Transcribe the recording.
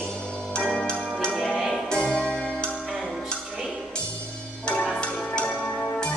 Plie, and straight, passe.